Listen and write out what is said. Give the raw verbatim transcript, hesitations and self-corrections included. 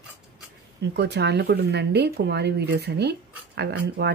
ఇంకో ఛానల్ కూడా ఉందండి, కుమారి వీడియోస్ అని. అవి.